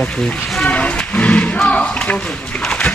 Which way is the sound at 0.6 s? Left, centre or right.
Left.